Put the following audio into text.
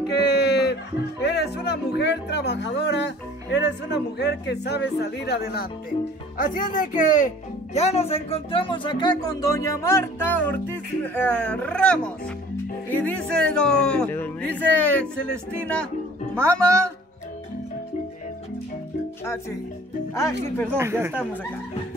Que eres una mujer trabajadora, eres una mujer que sabe salir adelante. Así es de que ya nos encontramos acá con doña Marta Ortiz Ramos. Y dice Celestina, mamá. Ah, sí. Ah, sí, perdón, ya estamos acá.